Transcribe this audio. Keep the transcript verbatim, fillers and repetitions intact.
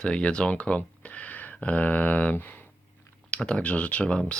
jedzonko. A także życzę Wam.